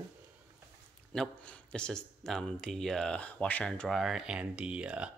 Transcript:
Nope, this is the washer and dryer and the